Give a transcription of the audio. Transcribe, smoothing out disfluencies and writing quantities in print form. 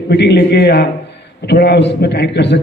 Meeting लेके या थोड़ा उसमें टाइट कर सकते।